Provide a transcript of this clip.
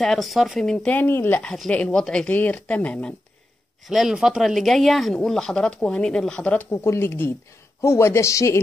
سعر الصرف من تاني، لا هتلاقي الوضع غير تماما. خلال الفترة اللي جاية هنقول لحضراتكم، هننقل لحضراتكم كل جديد. هو ده الشيء.